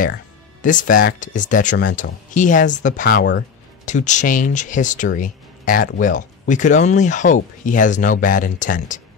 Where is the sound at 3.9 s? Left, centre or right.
Left.